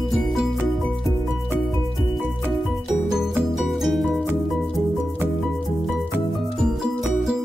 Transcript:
(no speech)